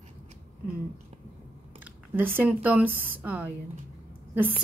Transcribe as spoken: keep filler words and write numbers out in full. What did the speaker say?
Mm. The symptoms, oh, yun. The